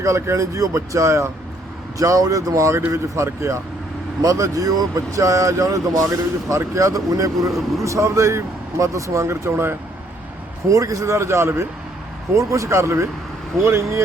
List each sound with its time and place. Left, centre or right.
0.0 s speech: right
4.2 s speech: right
10.7 s speech: right